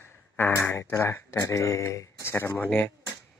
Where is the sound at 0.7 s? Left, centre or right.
Left.